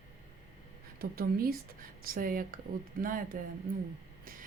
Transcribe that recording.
Тобто міст — це як, от, знаєте, ну,